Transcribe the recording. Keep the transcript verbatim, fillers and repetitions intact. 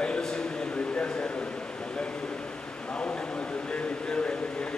ಬಯಲು ಸೀಮೆ ಏನು ವ್ಯತ್ಯಾಸ ಇರೋದು. ಹಾಗಾಗಿ ನಾವು ನಿಮ್ಮ ಜೊತೆಯಲ್ಲಿದ್ದೇವೆ ಅಂತ ಹೇಳಿ.